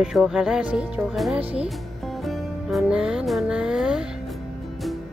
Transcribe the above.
โชว์คาร่าสิโชว์คาร่าสิ นอนนะนอนนะ